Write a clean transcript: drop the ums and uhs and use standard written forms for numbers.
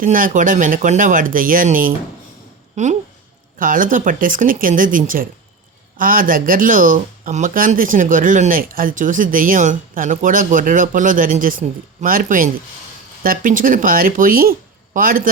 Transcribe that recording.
కూడా వినకుండా వాడి దయ్యాన్ని కాళ్ళతో పట్టేసుకుని కిందకి దించాడు. ఆ దగ్గరలో అమ్మకాన్ని తెచ్చిన గొర్రెలు ఉన్నాయి. అది చూసి దెయ్యం తను కూడా గొర్రె రూపంలో ధరించేసింది, మారిపోయింది. తప్పించుకుని పారిపోయి వాడు.